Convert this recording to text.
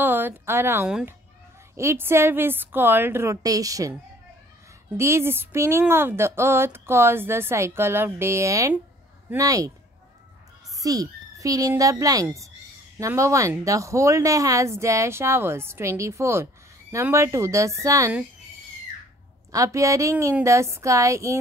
Earth around itself is called rotation. These spinning of the earth cause the cycle of day and night. C. Fill in the blanks. Number 1. The whole day has dash hours, 24. Number 2. The sun appearing in the sky in